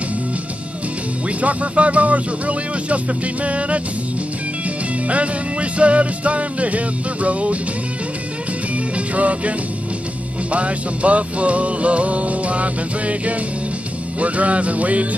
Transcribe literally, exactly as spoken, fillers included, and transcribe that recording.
We talked for five hours, but really it was just fifteen minutes. And then we said it's time to hit the road. Trucking by some buffalo. I've been thinking we're driving way too.